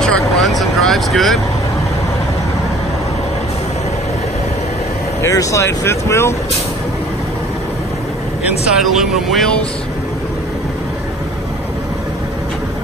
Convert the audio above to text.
Truck runs and drives good. Airslide fifth wheel. Inside aluminum wheels.